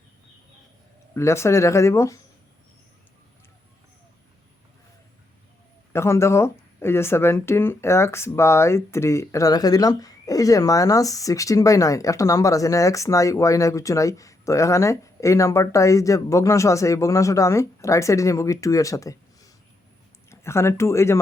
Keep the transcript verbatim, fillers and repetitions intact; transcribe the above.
Left সাইডে রেখে দিব। এখন দেখো, এই যে seventeen x by three, এটা রেখে দিলাম। এই যে minus sixteen by nine, একটা নাম্বার আছে না, এক্স নাই, ওয়াই নাই, কিছু নাই। তো এখানে এই নাম্বারটা, এই যে ভগ্নাংশ আছে, এই ভগ্নাংশটা আমি রাইট সাইডে নিব কি টু এর সাথে। এখানে টু, এই যে।